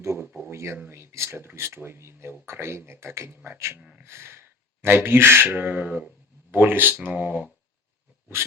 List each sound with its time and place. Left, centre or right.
0.0 s a sound: right
0.8 s speech: right
3.8 s speech: centre
4.0 s speech: right
5.5 s speech: right